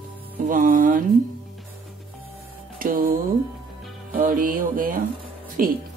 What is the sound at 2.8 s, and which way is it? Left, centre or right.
Speech, right.